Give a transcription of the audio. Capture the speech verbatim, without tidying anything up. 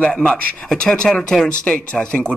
That much. A totalitarian state, I think, would.